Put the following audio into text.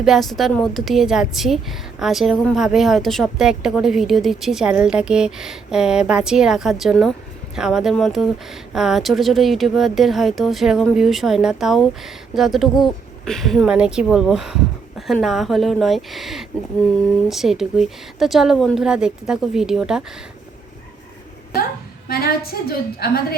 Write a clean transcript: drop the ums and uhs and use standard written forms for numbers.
ব্যস্ততার মধ্য দিয়ে যাচ্ছি, আর সেরকমভাবে হয়তো সপ্তাহে একটা করে ভিডিও দিচ্ছি চ্যানেলটাকে বাঁচিয়ে রাখার জন্য। আমাদের মতো ছোটো ছোটো ইউটিউবারদের হয়তো সেরকম ভিউস হয় না, তাও যতটুকু মানে কি বলবো, না হলেও নয়, সেটুকুই। তো চলো বন্ধুরা, দেখতে থাকো ভিডিওটা। মানে হচ্ছে আমাদের।